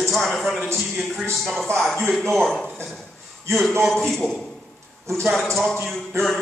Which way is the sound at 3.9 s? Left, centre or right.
Centre.